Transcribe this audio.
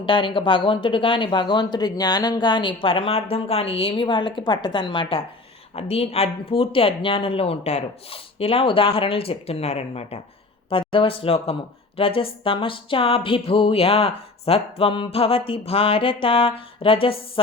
ఉంటారు. ఇంకా భగవంతుడు కానీ, భగవంతుడి జ్ఞానం కానీ, పరమార్థం కానీ ఏమీ వాళ్ళకి పట్టదనమాట. పూర్తి అజ్ఞానంలో ఉంటారు. ఇలా ఉదాహరణలు చెప్తున్నారనమాట. 10వ శ్లోకము. రజస్తమశ్చాభిభూయ సత్వం భవతి భారత. రజస్.